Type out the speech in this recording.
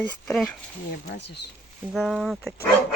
Три. Ні, бачиш? Да, такі.